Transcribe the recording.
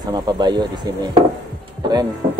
Sama Pak Bayu di sini. Keren.